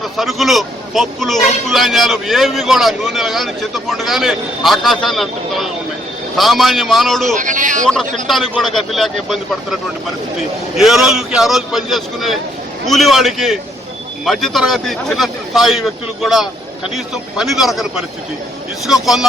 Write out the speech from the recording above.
సరుకులు, పప్పులు, ఉప్పు ధాన్యాలు ఏవి కూడా నూనెలు కానీ చింతపండు కానీ ఆకాశాన్ని అంటుతూ ఉన్నాయి. సామాన్య మానవుడు పూట తినడానికి కూడా గతి లేక ఇబ్బంది పడుతున్నటువంటి పరిస్థితి. ఏ రోజుకి ఆ రోజు పనిచేసుకునే కూలివాడికి, మధ్యతరగతి చిన్న స్థాయి వ్యక్తులకు కూడా కనీసం పని దొరకని పరిస్థితి. ఇసుక కొందాం.